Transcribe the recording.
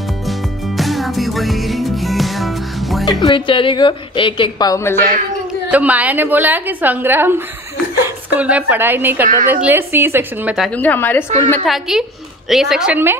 बेचारी को एक एक पाव मिल रहा है। तो माया ने बोला कि संग्राम स्कूल में पढ़ाई नहीं करता था इसलिए सी सेक्शन में था, क्योंकि हमारे स्कूल में था कि ए सेक्शन में।